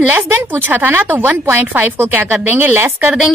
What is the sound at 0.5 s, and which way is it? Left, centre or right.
Speech, right.